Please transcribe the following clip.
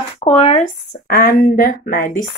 Of course, and my